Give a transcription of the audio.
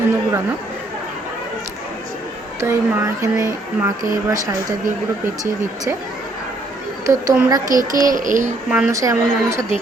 ঘুরানো। তো এই মা এখানে মাকে এবার শাড়িটা দিয়ে পুরো পেঁচিয়ে দিচ্ছে। তো তোমরা কে কে এই মানসা এমন মানসা।